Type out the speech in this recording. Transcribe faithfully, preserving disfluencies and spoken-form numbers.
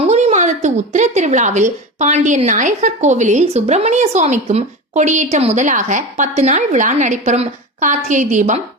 பங்குனி மாதத்து உத்திர திருவிழாவில் பாண்டியன் நாயகர் கோவிலில் சுப்பிரமணிய சுவாமிக்கும் கொடியேற்றம் முதலாக பத்து நாள் விழா நடைபெறும். கார்த்திகை தீபம்.